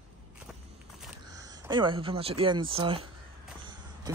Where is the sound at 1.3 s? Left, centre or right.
Centre.